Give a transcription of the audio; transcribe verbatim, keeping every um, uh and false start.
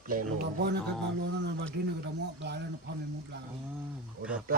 บางคนนะครับบางโลนั่นบางที่นี่ก็ตะมะปลาแล้วนะพ่อแม่มุปลา อ๋อครับ